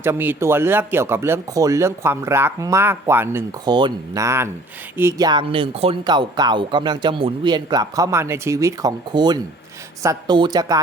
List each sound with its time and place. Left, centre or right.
0.0 s speech: centre